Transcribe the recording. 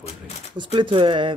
U Splitu je.